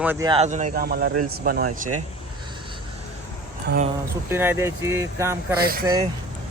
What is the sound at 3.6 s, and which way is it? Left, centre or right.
Speech, right.